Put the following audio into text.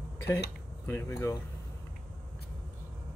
Okay, here we go.